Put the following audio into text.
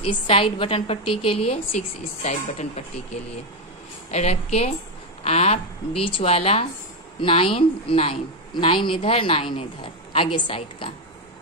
इस side button पट्टी के लिए, 6 इस साइड बटन पट्टी के लिए रख के आप बीच वाला 9 9 9 इधर 9 इधर आगे साइड का।